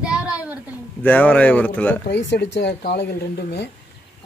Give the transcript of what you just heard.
தேவராயபுரத்தில். Price அடித்த காளைகள் ரெண்டுமே.